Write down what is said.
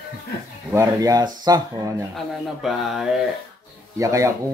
Luar biasa pokoknya. Anak-anak baik. Ya kayak aku.